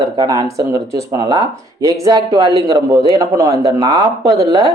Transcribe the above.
அதற்கான ஆன்சருங்கிறத சூஸ் பண்ணலாம். எக்ஸாக்ட் வேல்யூங்கிற போது என்ன பண்ணுவோம்? இந்த 40இல்.